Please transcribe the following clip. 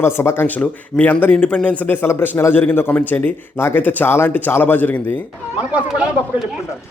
శుభాకాంక్షలు. మీ అందరి independence day celebration ఎలా జరిగిందో కామెంట్ చేయండి. నాకైతే చాలా అంటే చాలా బాగా జరిగింది. మన కోసం కూడా గొప్పగా చెప్పుకుంటారు.